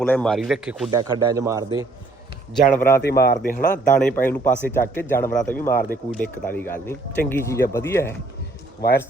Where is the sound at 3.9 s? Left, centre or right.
Centre.